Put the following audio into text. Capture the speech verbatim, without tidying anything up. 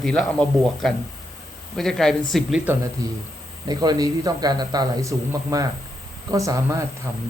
ทีแล้วเอามาบวกกัน ก็จะกลายเป็น สิบ ลิตรต่อนาที ในกรณีที่ต้องการอัตราไหลสูงมาก ๆ ก็สามารถทำ